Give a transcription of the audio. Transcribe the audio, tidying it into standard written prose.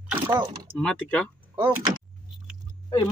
Ko. Mati ka? Ko.